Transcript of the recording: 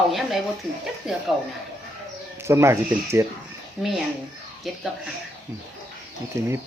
ยามใดบ่ถืกจักเทื่อเก้าน่ะ ส่วนมากสิเป็น 7 แม่น 7 กับ 5 มันสิมี